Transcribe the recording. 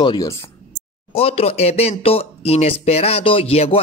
Otro evento inesperado llegó.